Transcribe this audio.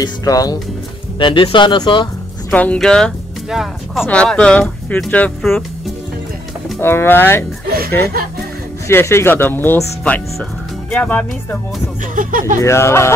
Strong. Then this one also stronger, Yeah, smarter, future proof. Alright, okay. She actually got the most bites. Yeah, but I miss the most also. Yeah.